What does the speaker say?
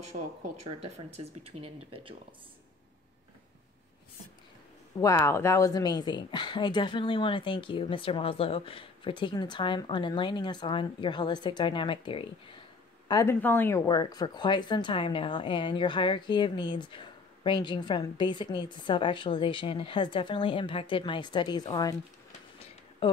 Social cultural differences between individuals. Wow, that was amazing. I definitely want to thank you, Mr. Moslow, for taking the time on enlightening us on your holistic dynamic theory. I've been following your work for quite some time now, and your hierarchy of needs, ranging from basic needs to self-actualization, has definitely impacted my studies on